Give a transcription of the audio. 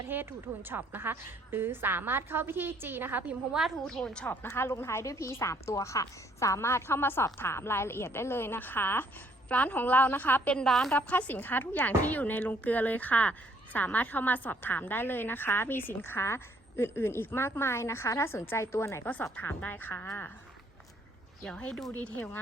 เทศทูโทนช็อปนะคะ หรือสามารถเข้าไปที่ IG นะคะ พิมพ์คำว่าทูโทนช็อปนะคะ ลงท้ายด้วย P 3ตัวค่ะ สามารถเข้ามาสอบถามรายละเอียดได้เลยนะคะ ร้านของเรานะคะเป็นร้านรับคัดสินค้าทุกอย่างที่อยู่ในโรงเกลือเลยค่ะ สามารถเข้ามาสอบถามได้เลยนะคะ มีสินค้าอื่นๆอีกมากมายนะคะ ถ้าสนใจตัวไหนก็สอบถามได้ค่ะ เดี๋ยวให้ดู detail งาน